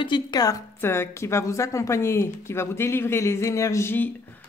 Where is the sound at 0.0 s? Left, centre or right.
Left.